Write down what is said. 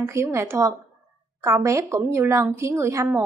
Khiếu nghệ thuật. Cậu bé cũng nhiều lần khiến người hâm mộ.